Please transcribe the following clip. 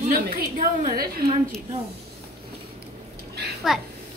Nws qhim dhau lawm tab sis mas ntsim dhau. What?